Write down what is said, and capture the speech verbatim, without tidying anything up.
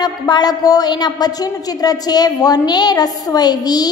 બાળકો, એના પછીનું ચિત્ર છે વને રસ્વઈ વી.